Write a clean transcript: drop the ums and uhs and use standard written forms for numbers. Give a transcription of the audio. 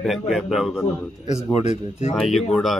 Gap बराबर करना पड़ता है। इस घोड़े पे, ठीक। हाँ, ये घोड़ा।